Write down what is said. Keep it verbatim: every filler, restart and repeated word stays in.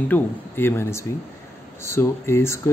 Into a minus b. So a square.